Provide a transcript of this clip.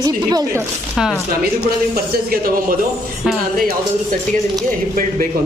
Hip belt. Yes ma'am, ಇದು ಕೂಡ ನೀವು ಪರ್ಚೇಸ್ಗೆ ತಗೊಬೋದು. ಇಲ್ಲ ಅಂದ್ರೆ ಯಾವ್ದಾದ್ರು ಸೆಟ್ಗೆ ನಿಮಗೆ ಹಿಪ್ ಬೆಲ್ಟ್ ಬೇಕು.